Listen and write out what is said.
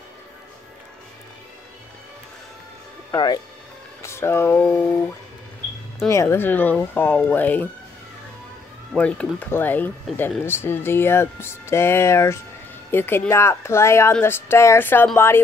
Alright, so yeah, this is a little hallway where you can play, and then this is the upstairs. You cannot play on the stairs. Somebody